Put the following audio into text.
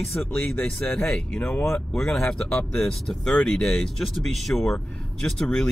Recently, they said, hey, you know what? We're going to have to up this to 30 days just to be sure, just to really